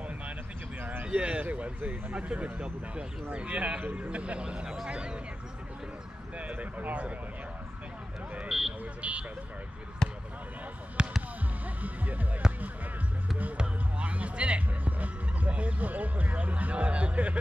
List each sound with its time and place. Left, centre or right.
1.0 s a sound: right
1.4 s a sound: right
2.1 s speech: right
6.3 s speech: right
8.5 s vehicle: centre
9.0 s speech: right
10.0 s basketball bounce: centre
11.0 s fireworks: right
11.6 s music: right
13.6 s music: right
14.9 s music: right
15.5 s speech: right